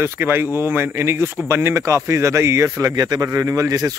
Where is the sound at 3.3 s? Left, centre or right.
Right.